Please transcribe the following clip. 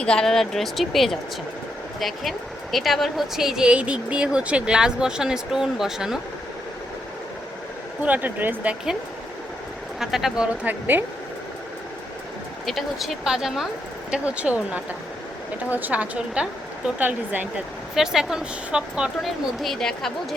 গারারা ড্রেসটি পেয়ে যাচ্ছেন। দেখেন, এটা আবার হচ্ছে এই যে এই দিক দিয়ে হচ্ছে গ্লাস বসানো, স্টোন বসানো। পুরোটা ড্রেস দেখেন, হাতাটা বড় থাকবে। এটা হচ্ছে পাজামা, এটা হচ্ছে ওড়নাটা, এটা হচ্ছে আঁচলটা, টোটাল ডিজাইনটা। ফার্স্ট এখন সব কটনের মধ্যেই দেখাবো।